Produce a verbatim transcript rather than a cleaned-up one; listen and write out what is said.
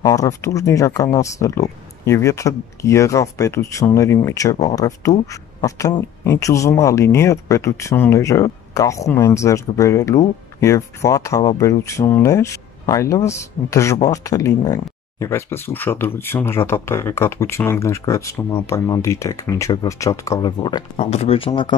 առևտուրն իրականացնելու։ Եվ եթե եղավ պետությունների միջև առևտուր, արդեն ինչ ուզում ա լինի, այդ պետությունները կախում են ձեռք բերելու եւ վատ հարաբերություններ այլևս դժվար թե լինեն։ Եվ այսպես ուշադրություն, հրատապ տեղեկատվություն ենք ներկայացնում, անպայման դիտեք, մինչև վերջ, շատ կարևոր է։ Ադրբեջանական։